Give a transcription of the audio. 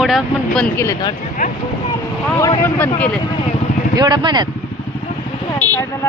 होड्या पण बंद केलेत वाटतं. बोट पण बंद केले एवढ्या पाण्यात.